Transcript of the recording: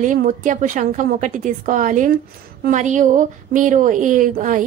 ముత్యపు శంఖం ఒకటి తీసుకోవాలి. మరియు మీరు ఈ